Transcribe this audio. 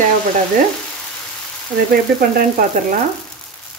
தேவைப்படாது. அதை இப்போ எப்படி பண்ணுறேன்னு பார்த்துடலாம்.